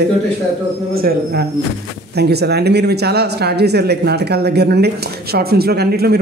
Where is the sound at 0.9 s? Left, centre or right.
Right.